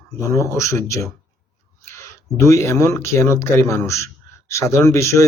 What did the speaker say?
ধন ঐশ্বর্য। দুই এমন খিয়ানতকারী মানুষ, সাধারণ বিষয়ে।